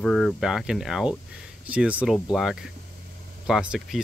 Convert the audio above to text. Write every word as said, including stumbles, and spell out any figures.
Back and out. See this little black plastic piece?